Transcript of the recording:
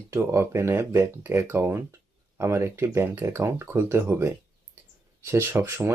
To open a bank account. আমার একটি bank account খুলতে হবে। সে সবসময়।